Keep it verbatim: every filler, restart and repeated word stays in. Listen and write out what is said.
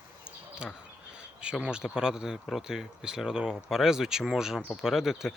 Так. Що можете порадити проти післяродового парезу? Чи можна попередити?